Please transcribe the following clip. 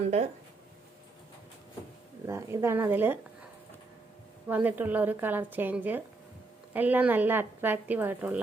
ഉണ്ട്. ഇതാണ് അതിൽ വന്നിട്ടുള്ള ഒരു കളർ ചേഞ്ച്. എല്ലാം നല്ല അട്രാക്റ്റീവായിട്ടുള്ള.